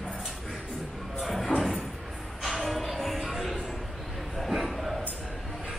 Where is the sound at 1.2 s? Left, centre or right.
Centre.